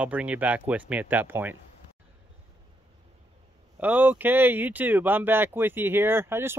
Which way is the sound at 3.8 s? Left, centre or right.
Centre.